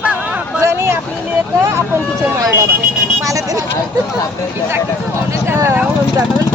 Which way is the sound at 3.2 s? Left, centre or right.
Right.